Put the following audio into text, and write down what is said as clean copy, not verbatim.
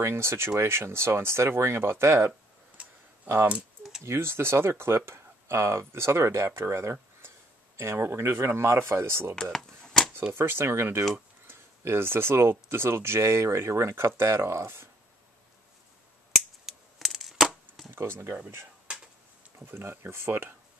Ring situation. So instead of worrying about that, use this other clip, this other adapter rather, and what we're going to do is we're going to modify this a little bit. So the first thing we're going to do is this little J right here, we're going to cut that off. It goes in the garbage. Hopefully not in your foot.